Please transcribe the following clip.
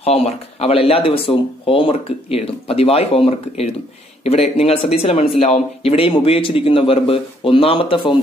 homework. അവൾ എല്ലാ ദിവസവും ഹോംവർക്ക് എഴുതും, പതിവായി ഹോംവർക്ക് എഴുതും. ഇവിടെ നിങ്ങൾ ശ്രദ്ധിച്ചാൽ മനസ്സിലാവും, ഇവിടെയും ഉപയോഗിച്ചിരിക്കുന്ന വെർബ് ഒന്നാമത്തെ ഫോം.